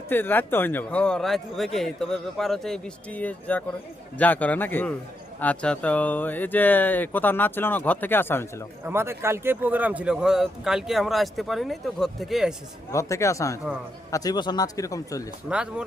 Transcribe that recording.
রাত তো হয়ে যাবে। হ্যাঁ, রাত হবে কি, তবে ব্যাপার হচ্ছে এই বৃষ্টি যা করে। যা করে নাকি? হুম। আচ্ছা, তো এই যে কোথাও নাচ ছিল না, ঘর থেকে আসা হয়েছিল? আমাদের কালকে প্রোগ্রাম ছিল, কালকে আমরা আসতে পারিনি, তো ঘর থেকেই এসেছি। ঘর থেকে আসা হয়েছে। হ্যাঁ। আচ্ছা, এই বছর নাচ কিরকম চলছে? নাচ।